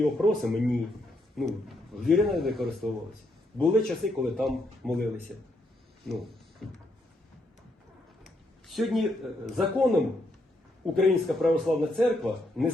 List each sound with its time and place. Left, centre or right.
0.0 s a man's voice: centre
6.1 s a sound: centre
8.2 s a man's voice: centre